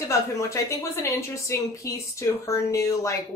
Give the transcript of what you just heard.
Of him, which I think was an interesting piece to her new like